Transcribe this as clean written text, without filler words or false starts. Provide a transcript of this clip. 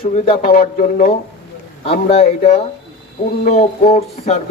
সুবিধা পাওয়ার জন্য আমরা এটা পূর্ণ কোর্স।